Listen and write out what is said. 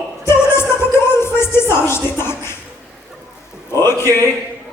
Та у нас на Покемон Фесті завжди так. Окей.